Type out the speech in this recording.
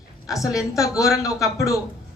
అసలు ఎంత ఘోరంగా ఒకప్పుడు.